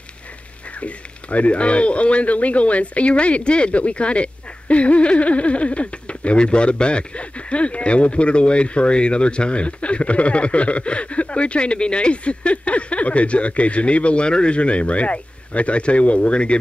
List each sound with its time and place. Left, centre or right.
0.7 s speech: left